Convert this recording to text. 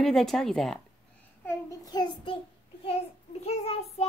Did they tell you that? And because I said.